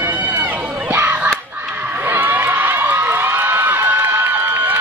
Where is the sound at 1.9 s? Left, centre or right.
Right.